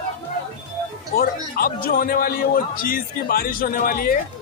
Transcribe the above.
और अब जो होने वाली है वो चीज़ की बारिश होने वाली है।